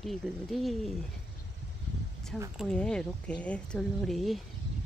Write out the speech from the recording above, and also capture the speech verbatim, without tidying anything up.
이들이 창고에 이렇게 쫄놀이.